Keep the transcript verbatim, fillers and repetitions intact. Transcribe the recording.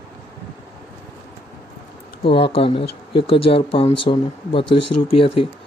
વાંકાનેર એક હજાર પાંચસો ને બત્રીસ રૂપિયાથી.